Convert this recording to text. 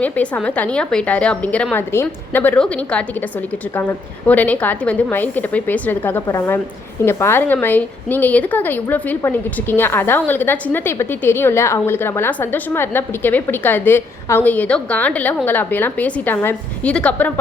பேசாமல் தனியாக போயிட்டாரு அப்படிங்கிற மாதிரி நம்ம ரோகிணி கார்த்திகிட்ட சொல்லிக்கிட்டு இருக்காங்க. உடனே கார்த்தி வந்து மயில் கிட்ட போய் பேசுறதுக்காக போகிறாங்க. இங்கே பாருங்க மயில், நீங்கள் எதுக்காக இவ்வளோ ஃபீல் பண்ணிக்கிட்டு இருக்கீங்க? அதான் உங்களுக்கு தான் சின்னத்தை பற்றி தெரியும்ல, அவங்களுக்கு நம்மலாம் சந்தோஷமா இருந்தால் பிடிக்கவே பிடிக்காது. அவங்க ஏதோ காண்டில் உங்களை அப்படியெல்லாம் பேசிட்டாங்க. இதுக்கப்புறம்.